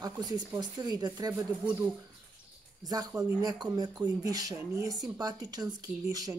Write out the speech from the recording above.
Ako se ispostavi da treba da budu zahvalni nekome koji im više nije simpatičan, s kim više